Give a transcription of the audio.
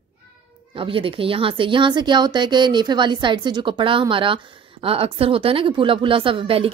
अब ये देखें यहाँ से क्या होता है कि नेफे वाली साइड से जो कपड़ा हमारा अक्सर होता है ना कि फूला फूला सा बेली।